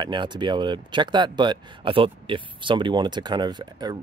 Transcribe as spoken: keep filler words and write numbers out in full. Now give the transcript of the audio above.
Now to be able to check that, but I thought if somebody wanted to kind of